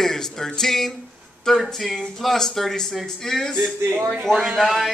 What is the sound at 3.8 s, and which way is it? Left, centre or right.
Speech, right.